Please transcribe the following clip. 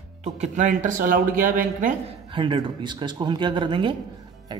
तो कितना interest allowed किया है बैंक ने, 100 रुपीज़ का। इसको हम क्या कर देंगे, ऐड।